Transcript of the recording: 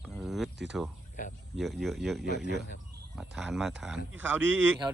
เปิดติโถ ครับ เยอะเยอะเยอะเยอะเยอะ ครับ มาทานมาทานมีข่าวดีอีก มีข่าว